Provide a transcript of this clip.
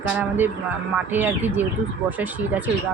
কারণ আমাদের মাঠে আর কি যেহেতু বসার সিট আছে, ওই।